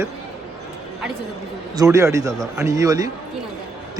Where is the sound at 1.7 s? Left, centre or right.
Centre.